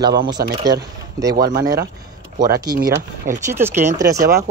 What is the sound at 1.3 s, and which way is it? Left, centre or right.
Speech, right.